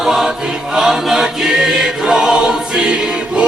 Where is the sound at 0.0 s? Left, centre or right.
Centre.